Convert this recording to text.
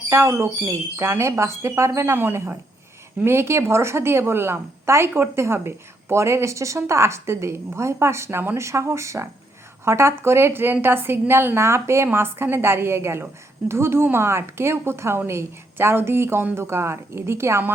একটাও লোক নেই, প্রাণে বাঁচতে পারবে না মনে হয়। মেয়েকে ভরসা দিয়ে বললাম, তাই করতে হবে, পরের স্টেশনটা আসতে দে, ভয় পাস না, মনে সাহস রাখ। হঠাৎ করে ট্রেনটা সিগন্যাল না পেয়ে মাঝখানে দাঁড়িয়ে গেল। ধুধু মাঠ, কেউ কোথাও নেই, চারদিক অন্ধকার। এদিকে আমার।